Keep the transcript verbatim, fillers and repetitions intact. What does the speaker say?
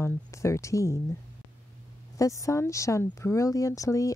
thirteen. The sun shone brilliantly.